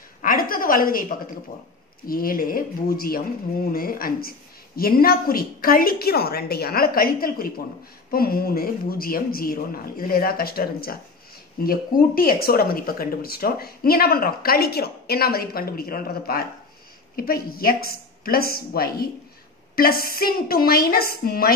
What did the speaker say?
அடுத்தது வலது கை பக்கத்துக்கு போகிறோம். 7 0 3 5. என்ன குறி? கழிக்கிறோம் ரெண்டையும், அதனால கழித்தல் குறி போடணும். இப்போ 3 0 0 4. இதில் ஏதாவது கஷ்டம் இருந்துச்சா? இங்கே கூட்டி எக்ஸோட மதிப்பை கண்டுபிடிச்சிட்டோம். இங்கே என்ன பண்ணுறோம்? கழிக்கிறோம். என்ன மதிப்பு கண்டுபிடிக்கிறோன்றதை பாரு. இப்போ x plus y plus into minus.